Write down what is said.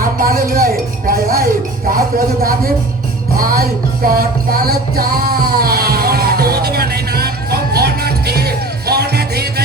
ามมาเรื่อยๆปล่อยให้สาวสวยสุธาทิพย์พายจอดมาแล้วจ้า เอาละดูที่ว่าในนามของพรนาทีพรนาที